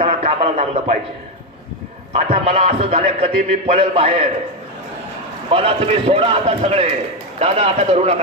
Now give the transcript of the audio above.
कामाला लागलं पाहिजे. आता मला असं झालं कधी मी पळेल बाहेर, मला तुम्ही सोडा आता सगळे. दादा आता धरू नका.